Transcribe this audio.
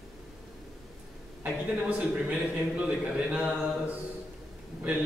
Aquí tenemos el primer ejemplo de cadenas, el